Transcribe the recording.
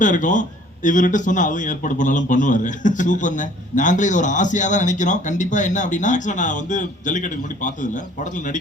இருக்கும். இவர்கிட்ட சொன்னா அதுவும் ஏற்பாடு பண்ணாலும் பண்ணுவாரு. சூப்பர்ண்ணே. நாங்களே இது ஒரு ஆசையா தான் நினைக்கிறோம். கண்டிப்பா என்ன அப்படின்னா, ஆக்சுவலா நான் வந்து ஜல்லிக்கட்டுக்கு முன்னாடி பார்த்தது இல்ல. படத்துல.